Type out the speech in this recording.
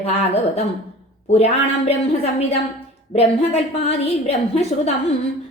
Bhagavatam Puranam ബ്രഹ്മസംഹിതം ബ്രഹ്മകൽപ്പാദിയിൽ ബ്രഹ്മശ്രുതം.